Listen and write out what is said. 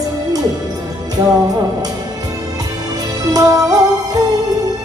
永難過。莫非？